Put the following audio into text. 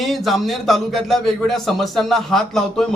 जामनेर तालुक्यातल्या वेगवेगळ्या समस्यांना हात लावतोय.